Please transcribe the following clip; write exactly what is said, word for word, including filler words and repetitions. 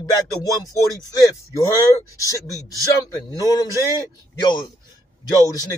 Back to one forty-fifth. You heard? Shit be jumping. You know what I'm saying? Yo, yo, this nigga.